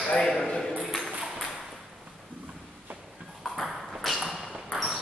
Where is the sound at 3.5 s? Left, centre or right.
Centre.